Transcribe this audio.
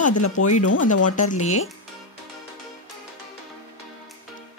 அதில் போயிடும் அந்த வாட்டர்லேயே.